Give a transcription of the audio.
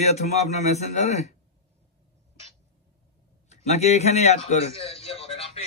থুমা আপনার মেসেঞ্জারে, নাকি এখানেই অ্যাড করে? ইয়ে করেন আপনি।